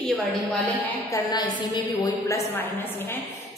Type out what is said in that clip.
ये वर्डिंग वाले हैं, करना इसी में भी वही प्लस माइनस ही है।